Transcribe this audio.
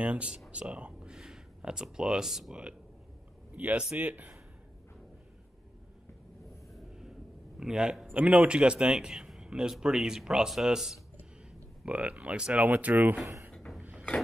Ends, so that's a plus. But you guys see it? Yeah, let me know what you guys think. It was a pretty easy process, but like I said, I went through.